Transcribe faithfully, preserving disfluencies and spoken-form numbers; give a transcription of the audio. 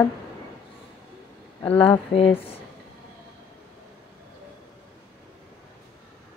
আল্লাহ হাফেজ।